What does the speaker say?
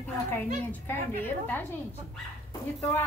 Uma carninha de carneiro, tá, gente? E tô